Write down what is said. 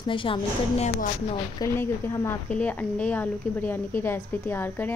इसमें शामिल करने हैं वो आप नोट कर लें, क्योंकि हम आपके लिए अंडे आलू की बिरयानी की रेसिपी तैयार करें।